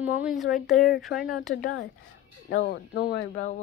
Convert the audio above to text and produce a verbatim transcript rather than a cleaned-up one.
Mommy's right there. Try not to die. No, don't worry about.